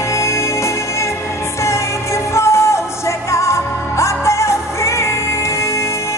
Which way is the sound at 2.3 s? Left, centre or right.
Left.